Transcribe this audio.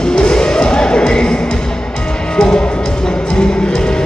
Fuck the police. Fuck Martínez.